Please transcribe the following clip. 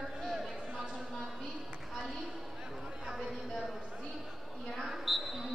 Next match on mat B, Ali Abedi Darrouzi, Iran.